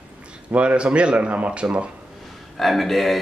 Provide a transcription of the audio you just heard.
Vad är det som gäller den här matchen då? Nej, men det är